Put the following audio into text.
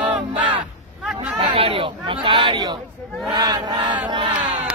Macario, Macario, ra, ra, ra.